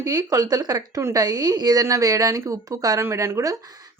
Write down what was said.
కొలతలు కరెక్ట్ ఉంటాయి. ఏదన్నా వేయడానికి ఉప్పు, కారం వేయడానికి కూడా.